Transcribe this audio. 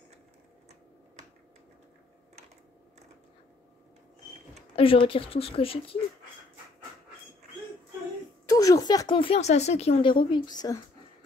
Je retire tout ce que je dis. Toujours faire confiance à ceux qui ont des Robux.